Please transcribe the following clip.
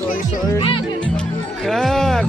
Sorry, sorry.